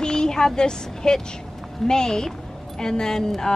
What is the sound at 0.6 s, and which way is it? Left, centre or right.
Speech, centre.